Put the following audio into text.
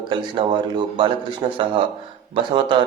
కలిసిన వారిలో బాలకృష్ణ సహా బసవతారకం.